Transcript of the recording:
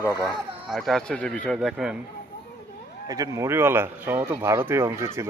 বাবা, আর একটা আশ্চর্য বিষয় দেখেন, একজন মুড়িওয়ালা, সম্ভবত ভারতীয় অংশ ছিল।